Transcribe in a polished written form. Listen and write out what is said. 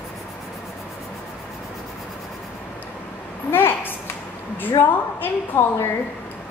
Next, draw and color.